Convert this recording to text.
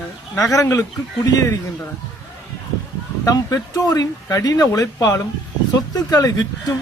நகரங்களுக்கு குடியேறுகின்றன. தம் பெற்றோரின் கடின உழைப்பாலும் சொத்துக்களை விற்றும்.